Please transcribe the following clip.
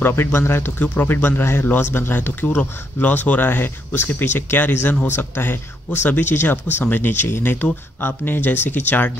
Profit बन रहा है तो क्यों प्रॉफिट बन रहा है, लॉस बन रहा है तो क्यों लॉस हो रहा है, उसके पीछे क्या रीज़न हो सकता है, वो सभी चीज़ें आपको समझनी चाहिए। नहीं तो आपने जैसे कि चार्ट